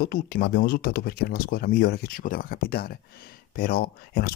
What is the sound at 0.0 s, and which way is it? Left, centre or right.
Speech, left.